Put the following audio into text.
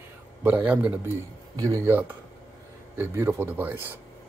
But I am going to be giving up a beautiful device.